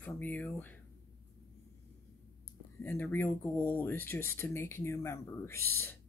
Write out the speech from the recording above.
From you. And the real goal is just to make new members.